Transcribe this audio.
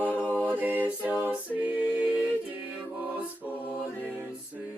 Родився в світі Господень син.